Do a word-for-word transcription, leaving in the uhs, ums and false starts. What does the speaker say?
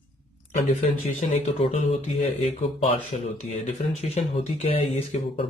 Differentiation एक तो total होती है, एक पार्शियल होती है। डिफरेंशिएशन होती क्या है, ये इसके ऊपर।